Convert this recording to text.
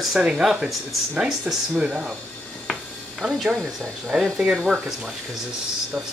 Setting up, it's nice to smooth out. I'm enjoying this actually. I didn't think it'd work as much because this stuff's